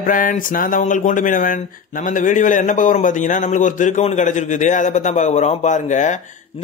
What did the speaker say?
Friends, நான் தான் உங்கள் கூண்டு மீனவன். நம்ம இந்த வீடியோவில் என்ன பார்க்க போகிறோம் பார்த்தீங்கன்னா, நம்மளுக்கு ஒரு திருக்கவுன் கிடச்சிருக்குது. அதை பற்றி தான் பார்க்க போகிறோம். பாருங்க.